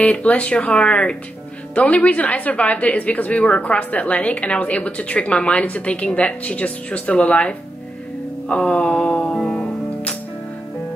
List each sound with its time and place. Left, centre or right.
0.0 s a woman's voice: left
8.5 s music: centre